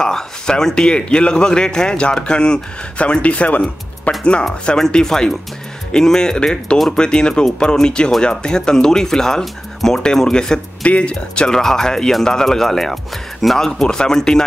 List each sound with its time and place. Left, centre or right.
0.0 s speech: centre
10.8 s speech: left; by 13.7 s centre
13.7 s speech: centre